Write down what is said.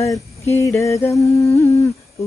കർക്കിടകം.